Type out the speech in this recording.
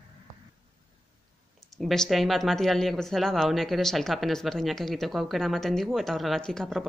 Beste hainbat materialek bezala, honek ere sailkapen ezberdinak egiteko aukera ematen digu eta horregatik.